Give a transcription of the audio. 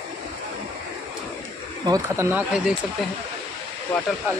बहुत खतरनाक है, देख सकते हैं वाटरफॉल।